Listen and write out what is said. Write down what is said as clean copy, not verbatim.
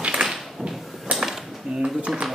Det tok.